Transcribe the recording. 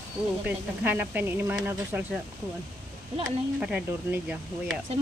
Oo, kay naghanap kani ni Mana Rosal sa kuan. Wala na yun. Parador niya, waya. Sa.